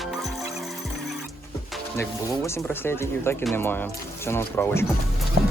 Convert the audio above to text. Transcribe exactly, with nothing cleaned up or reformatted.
Як було вісім браслетиків, так і немає. Все на відправочку.